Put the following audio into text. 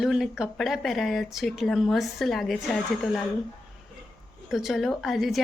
લાલુને કપડાં પહેરાયા છે, એટલા મસ્ત લાગે છે આજે તો લાલુ. તો ચલો, આજે જે.